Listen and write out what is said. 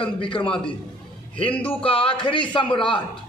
विक्रमादित्य, हिंदू का आखिरी सम्राट।